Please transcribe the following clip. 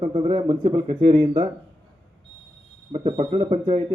ಅಂತಂದರೆ ಮುನ್ಸಿಪಲ್ ಕಚೇರಿಯಿಂದ ಮತ್ತು ಪಟ್ಟಣ ಪಂಚಾಯಿತಿ.